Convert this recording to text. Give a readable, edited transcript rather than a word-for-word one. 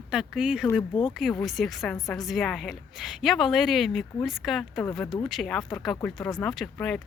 Такий глибокий в усіх сенсах Звягель. Я Валерія Мікульська, телеведуча і авторка культурознавчих проєктів.